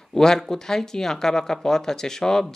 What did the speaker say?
উহার কোথায় কি আঁকা বাঁকা পথ আছে সব।